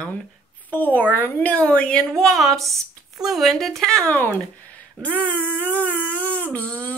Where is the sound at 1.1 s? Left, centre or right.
Left.